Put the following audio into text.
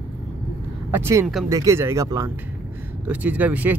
अच्छी इनकम देके जाएगा प्लांट। तो इस चीज़ का विशेष।